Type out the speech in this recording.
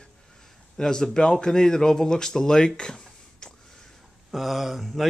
It has the balcony that overlooks the lake. Nice.